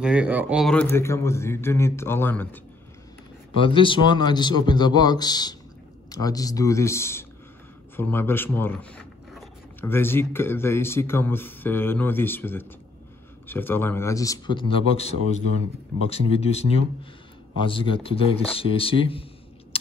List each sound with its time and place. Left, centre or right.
0.0 s a man's voice: centre
3.5 s a man's voice: centre